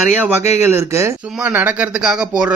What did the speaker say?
நிறைய வகைகள் இருக்கு. சும்மா நடக்கிறதுக்காக போடுற.